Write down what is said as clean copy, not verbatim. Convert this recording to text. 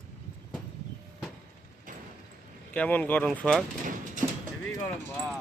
কেমন গরম সোহাগ? হেভি গরম।